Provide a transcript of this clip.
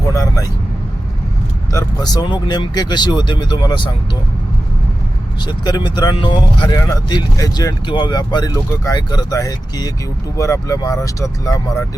होणार नाही. तर फसवणूक नेमके कशी होते मी तुम्हाला सांगतो. शेतकरी मित्रांनो, हरियाणातील एजंट किंवा व्यापारी लोक काय करत आहेत की एक यूट्यूबर आपल्या महाराष्ट्रातला मराठी.